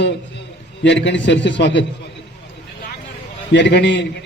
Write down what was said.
या ठिकाणी सरचे स्वागत या ठिकाणी.